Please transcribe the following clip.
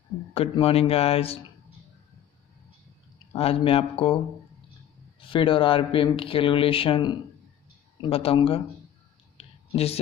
Good morning guys, आज मैं आपको फीड और आरपीएम की कैलकुलेशन बताऊंगा, जिससे।